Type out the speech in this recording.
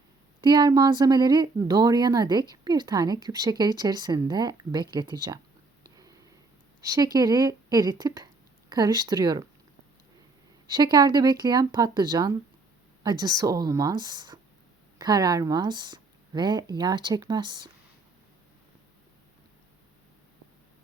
Diğer malzemeleri doğrayana dek bir tane küp şeker içerisinde bekleteceğim. Şekeri eritip karıştırıyorum. Şekerde bekleyen patlıcan acısı olmaz, kararmaz ve yağ çekmez.